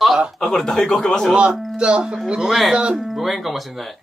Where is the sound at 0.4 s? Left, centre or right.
Centre.